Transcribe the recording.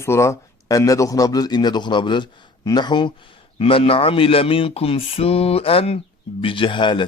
Sonra enne dokunabilir, inne dokunabilir. Nahu men amile minkum su'en bi.